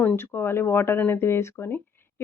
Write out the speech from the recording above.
ఉంచుకోవాలి వాటర్ అనేది వేసుకొని.